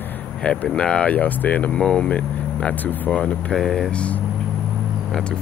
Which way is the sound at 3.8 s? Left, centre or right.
Left.